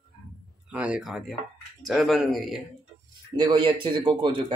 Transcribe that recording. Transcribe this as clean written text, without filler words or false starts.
हाँ दिखा दिया, चलो बन गई है। देखो ये अच्छे से कुक हो चुका है।